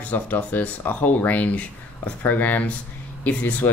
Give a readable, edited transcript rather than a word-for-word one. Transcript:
Microsoft Office, a whole range of programs. If this